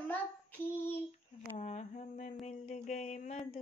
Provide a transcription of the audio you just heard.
मक्खी। राह में मिल गए मधु।